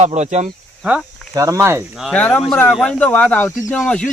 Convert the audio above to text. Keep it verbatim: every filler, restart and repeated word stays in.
આપણો ચમ હા. શરમાય. શરમ રાખવાની તો વાત આવતી જ નહીં આમાં. શું?